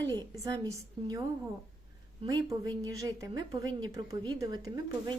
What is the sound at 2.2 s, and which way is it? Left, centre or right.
A woman's voice, centre.